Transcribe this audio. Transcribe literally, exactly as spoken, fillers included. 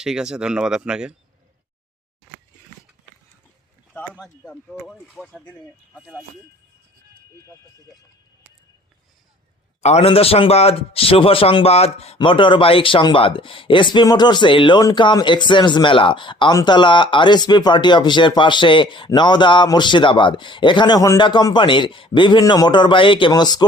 ঠিক আছে, ধন্যবাদ আপনাকে। তাল মাছ দিতাম তো ওই পয়সা দিলে হাতে লাগবে, এই কাজটা ঠিক আছে। আনন্দ সংবাদ, শুভ সংবাদ, মোটর বাইক সংবাদ। এসপি মোটরসে loan cum exchange মেলা, আমতলা আরএসপি পার্টি অফিসের পাশে, নওদা, মুর্শিদাবাদ। এখানে হোন্ডা কোম্পানির বিভিন্ন মোটর বাইক এবং।